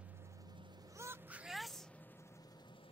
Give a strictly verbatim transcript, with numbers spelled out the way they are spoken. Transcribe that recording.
Look, Chris!